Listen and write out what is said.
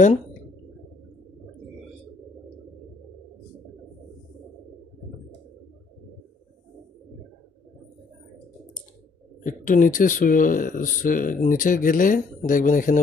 একটু নিচে গেলে দেখবেন এখানে।